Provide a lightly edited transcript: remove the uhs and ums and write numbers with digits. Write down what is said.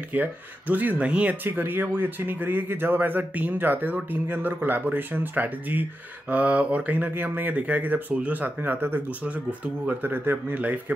किया है। जो चीज़ नहीं अच्छी करी है वो ये अच्छी नहीं करी है कि जब आप as a team जाते हैं तो टीम के अंदर कोलैबोरेशन, स्ट्रैटेजी और कहीं ना कहीं हमने ये देखा है कि जब सोल्जर साथ में जाते हैं तो एक दूसरे से गुफ्तगू करते रहते हैं, अपनी लाइफ के।